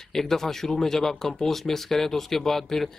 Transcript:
एक दफ़ा शुरू में जब आप कंपोस्ट मिक्स करें तो उसके बाद फिर।